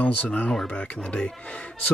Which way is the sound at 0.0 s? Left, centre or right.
Left.